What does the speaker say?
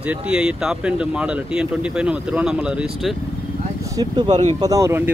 ZDI top end model TN 25 நம்ம Tiruvannamalai register. Swift பாருங்கள், இப்போ தான் ஒரு வண்டி.